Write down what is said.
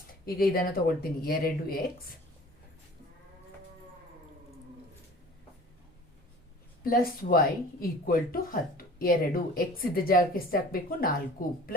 ಈಗ ಇದನ್ನು ತಗೊಳ್ತೀನಿ. 2x plus y equal to 10. 2 X ಇದ್ದ ಜಾಗಕ್ಕೆ ಎಷ್ಟು ಹಾಕಬೇಕು? 4.